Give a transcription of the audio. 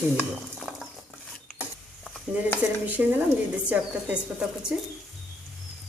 নেব। নেড়ে চেড়ে মিশিয়ে নিলাম। দিয়ে দিচ্ছি একটা তেজপাতা কুচি।